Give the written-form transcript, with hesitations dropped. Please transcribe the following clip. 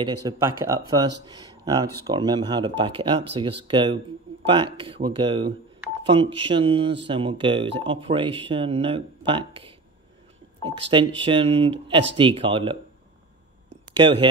So back it up first. I've just got to remember how to back it up. So just go back, we'll go functions, and we'll go, is it operation? No, back, extension, SD card, look. Go here.